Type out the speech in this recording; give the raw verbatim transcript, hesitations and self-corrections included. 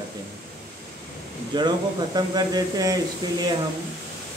हैं, जड़ों को ख़त्म कर देते हैं। इसके लिए हम।